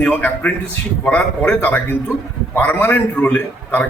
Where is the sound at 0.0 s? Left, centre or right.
Left.